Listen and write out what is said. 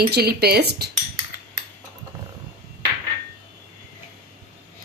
Chilli paste.